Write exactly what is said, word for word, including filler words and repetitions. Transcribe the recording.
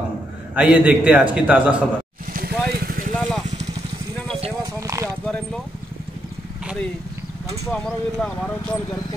आइए देखते हैं आज की ताज़ा खबर। దుబాయ్ ఎల్లాల సీనన్న సేవా సమితి ఆధ్వర్యంలో మరి గల్ఫ్ అమరవీరుల వారోత్సవాలు జరుపుకుంటున్నారు.